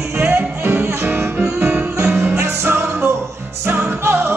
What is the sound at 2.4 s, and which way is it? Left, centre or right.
Music, right.